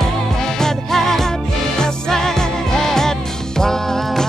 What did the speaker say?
Happy or sad? Why?